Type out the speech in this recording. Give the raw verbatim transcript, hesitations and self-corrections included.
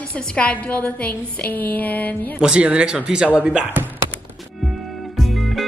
Subscribe, do all the things, and yeah. We'll see you in the next one. Peace out, love you, bye.